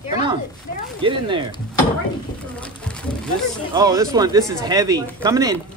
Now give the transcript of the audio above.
Come on, get in there. This, oh, this one, this is heavy. Coming in.